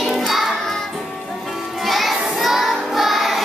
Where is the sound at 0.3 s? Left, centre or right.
Centre.